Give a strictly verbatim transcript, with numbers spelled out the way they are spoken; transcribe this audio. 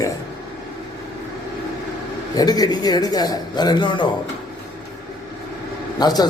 எடுங்க, நீங்க எடுங்க. வேற என்ன வேணும்? நாஸ்டா.